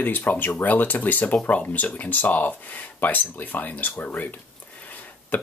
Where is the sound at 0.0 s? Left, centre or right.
Left.